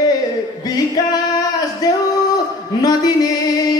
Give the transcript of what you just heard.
विकास देऊ नदिने।